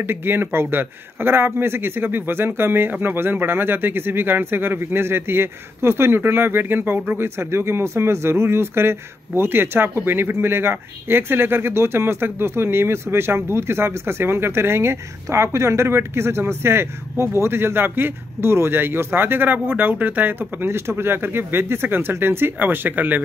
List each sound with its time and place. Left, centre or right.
0.0 s a man's voice: right